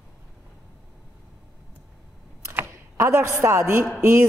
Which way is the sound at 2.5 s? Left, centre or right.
Right.